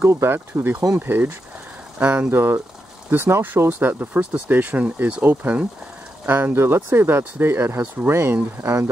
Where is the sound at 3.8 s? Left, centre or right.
Right.